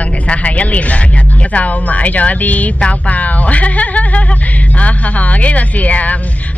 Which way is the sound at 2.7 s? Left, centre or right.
Left.